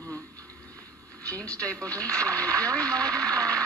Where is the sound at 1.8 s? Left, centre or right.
Right.